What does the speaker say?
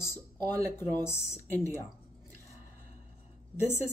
All across India. This is